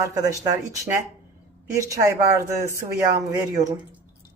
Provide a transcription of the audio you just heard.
Arkadaşlar, içine bir çay bardağı sıvı yağımı veriyorum.